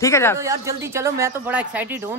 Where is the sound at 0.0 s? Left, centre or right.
Centre.